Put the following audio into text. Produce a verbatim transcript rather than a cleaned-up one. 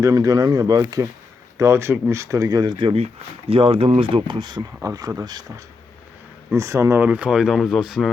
Pandemi dönemi ya, belki daha çok müşteri gelir diye bir yardımımız dokunsun arkadaşlar. İnsanlara bir faydamız olsun.